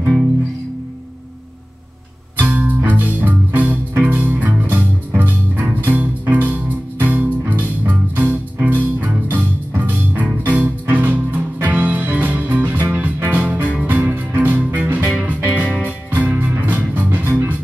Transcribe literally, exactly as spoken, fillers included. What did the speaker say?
(no speech)